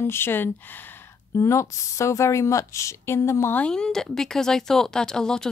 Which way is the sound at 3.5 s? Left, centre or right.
Centre.